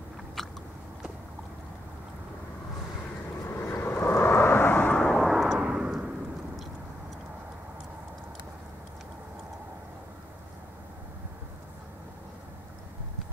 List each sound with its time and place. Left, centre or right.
0.4 s biting: centre
3.4 s vehicle: left
4.9 s vehicle: centre
5.3 s vehicle: centre
5.6 s a sound: centre